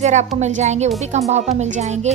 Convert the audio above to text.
आपको मिल जाएंगे, वो भी कम भाव पर मिल जाएंगे।